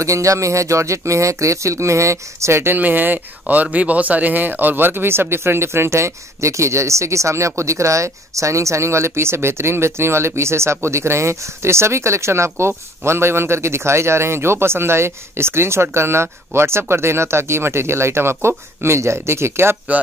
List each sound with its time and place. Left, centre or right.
0.0 s speech: right
2.7 s speech: right